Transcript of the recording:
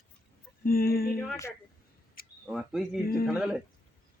ও, তুই কি তুই ঠান্ডা জলে?